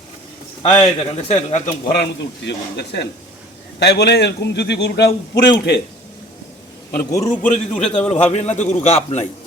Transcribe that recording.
এই দেখেন, দেখছেন একদম ঘোড়ার মতো উঠতেছে গরু, দেখছেন? তাই বলে এরকম যদি গরুটা উপরে উঠে, মানে গরুর উপরে যদি উঠে, তাই বলে ভাবিয়েন না তো গরু গাপ নাই।